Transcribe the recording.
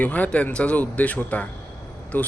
तेव्हा त्यांचा जो उद्देश होता तो.